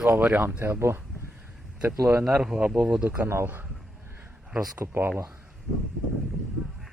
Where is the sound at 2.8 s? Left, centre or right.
Right.